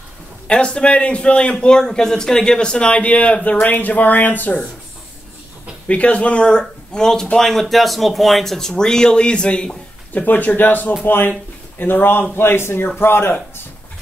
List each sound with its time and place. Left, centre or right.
0.5 s a man's voice: left
5.9 s a man's voice: left
10.1 s speech: left